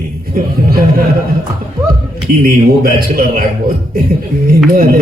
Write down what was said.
ನೀವು ಬ್ಯಾಚುಲರ್ ಆಗ್ಬೋದು. ಇನ್ನೂ ಅದೇ.